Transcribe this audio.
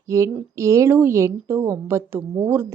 7, 8, 9 3.